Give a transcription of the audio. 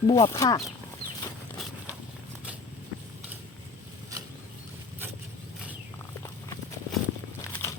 บวบค่ะ